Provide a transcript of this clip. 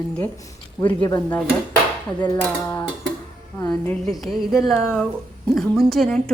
ನನಗೆ ಊರಿಗೆ ಬಂದಾಗ ಅದೆಲ್ಲ ನೆಡಲಿಕ್ಕೆ. ಇದೆಲ್ಲ ಮುಂಚೆ ನೆಟ್ಟು.